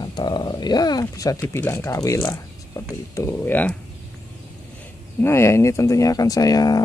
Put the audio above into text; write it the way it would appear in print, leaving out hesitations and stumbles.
Atau ya bisa dibilang KW lah, seperti itu ya. Nah ya, ini tentunya akan saya